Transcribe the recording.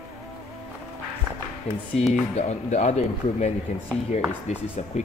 You can see the other improvement you can see here is this is a quick